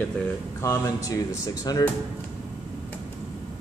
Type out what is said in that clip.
Get the common to the 600.